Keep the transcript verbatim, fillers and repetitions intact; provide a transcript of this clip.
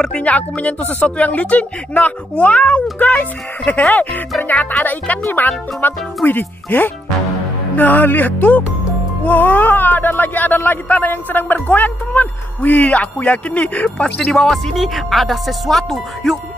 Sepertinya aku menyentuh sesuatu yang licin. Nah, wow guys. Ternyata ada ikan nih, mantul-mantul. Widih, eh? Nah, lihat tuh. Wah, ada lagi, ada lagi tanah yang sedang bergoyang, teman. Wih, aku yakin nih pasti di bawah sini ada sesuatu. Yuk.